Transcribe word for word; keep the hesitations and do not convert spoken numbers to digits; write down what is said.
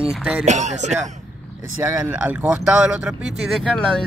Ministerio, lo que sea, se hagan al costado de la otra pista y dejan la de